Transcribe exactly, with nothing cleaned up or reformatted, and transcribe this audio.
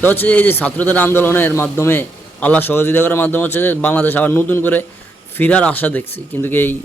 তো হচ্ছে এই যে ছাত্রদের আন্দোলনের মাধ্যমে, আল্লাহ সহযোগিতা করার মাধ্যমে হচ্ছে যে বাংলাদেশ আবার নতুন করে ফিরার আশা দেখছি। কিন্তু এই।